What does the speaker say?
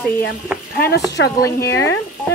See, I'm kind of struggling here.